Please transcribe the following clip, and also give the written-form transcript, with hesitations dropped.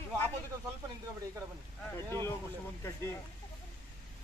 ನೀವು ಆಪೋಸಿಟ್ ಒಂದು ಸ್ವಲ್ಪ ನಿಂತ್ಕೊಬಿಡಿ, ಈ ಕಡೆ ಬನ್ನಿ. ಕಡ್ಡಿ.